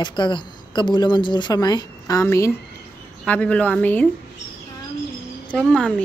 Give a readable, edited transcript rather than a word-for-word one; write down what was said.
का कबूल मंजूर फरमाए, आमीन। आप भी बोलो आमीन। तुम आमीन।